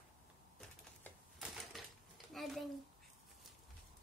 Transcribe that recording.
Надо.